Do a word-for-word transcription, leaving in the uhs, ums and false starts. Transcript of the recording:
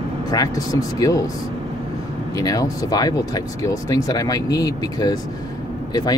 Practice some skills, you know, survival type skills, things that I might need, because if I